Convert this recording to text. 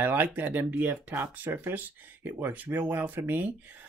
I like that MDF top surface. It works real well for me.